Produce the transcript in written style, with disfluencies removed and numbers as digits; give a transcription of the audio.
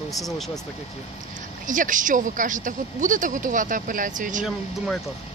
Все залишається так, як є. Якщо ви кажете, будете готувати апеляцію? Чи Я думаю, так.